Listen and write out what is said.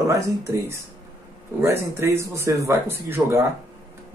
O Ryzen 3. O Ryzen 3 você vai conseguir jogar.